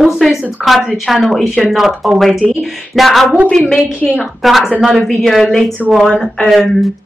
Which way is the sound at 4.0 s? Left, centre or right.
Left.